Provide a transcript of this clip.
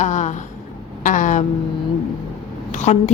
คอนเท